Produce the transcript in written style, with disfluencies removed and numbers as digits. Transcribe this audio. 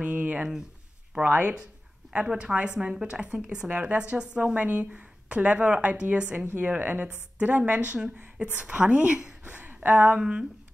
And bright advertisement, which I think is hilarious. There's just so many clever ideas in here, and it's, did I mention it's funny?